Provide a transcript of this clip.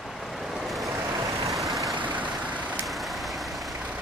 (no speech)